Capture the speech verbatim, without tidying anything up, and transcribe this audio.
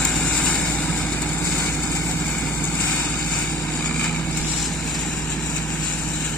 (no speech)